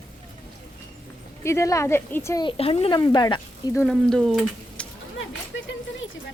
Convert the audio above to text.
ಇದೆಲ್ಲ ಅದೇ ಈಚೆ ಹಣ್ಣು ನಮ್ಗೆ ಬೇಡ, ಇದು ನಮ್ಮದು.